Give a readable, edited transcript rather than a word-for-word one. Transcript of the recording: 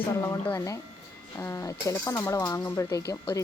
ഉള്ളതുകൊണ്ട് തന്നെ ചിലപ്പോൾ നമ്മൾ വാങ്ങുമ്പോഴത്തേക്കും ഒരു.